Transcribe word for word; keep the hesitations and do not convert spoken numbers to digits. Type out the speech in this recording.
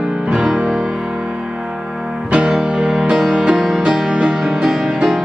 (no speech)